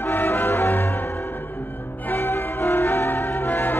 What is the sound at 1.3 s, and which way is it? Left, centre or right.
Music, left.